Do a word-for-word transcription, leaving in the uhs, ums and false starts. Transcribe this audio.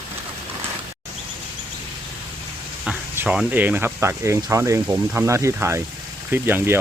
อ่ะช้อนเองนะครับ ตักเองช้อนเองผมทำหน้าที่ถ่ายคลิปอย่างเดียว